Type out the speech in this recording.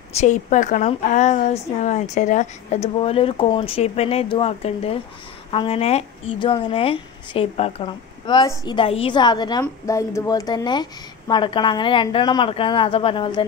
Shape ആക്കണം. ആ ഞാൻ കാണിച്ചു തരാം. അതുപോലെ ഒരു കോൺ ഷേപ്പ് തന്നെ ഇതും ആക്കുന്നുണ്ട്. അങ്ങനെ ഇതും അങ്ങനെ ഷേപ്പാക്കണം. ഇതാ ഈ സാധനം ഇതാ ഇതുപോലെ തന്നെ മടക്കണം. അങ്ങനെ രണ്ടെണ്ണം മടക്കണം നേരത്തെ പറഞ്ഞ പോലെ തന്നെ.